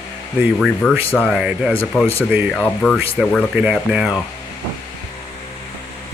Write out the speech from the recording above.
The reverse side as opposed to the obverse that we're looking at now.